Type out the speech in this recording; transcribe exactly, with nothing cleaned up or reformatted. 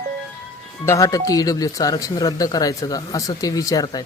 दहा टक्के E W एसचं आरक्षण रद्द करायचं का, असं ते विचारतायत.